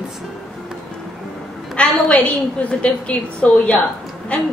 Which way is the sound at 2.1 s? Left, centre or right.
Left.